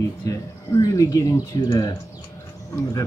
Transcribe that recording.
To really get into the